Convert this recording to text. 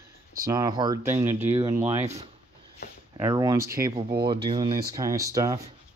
It's not a hard thing to do in life. Everyone's capable of doing this kind of stuff.